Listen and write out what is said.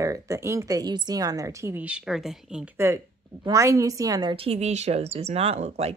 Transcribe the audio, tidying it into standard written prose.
The ink that you see on their TV, or the ink, the wine you see on their TV shows does not look like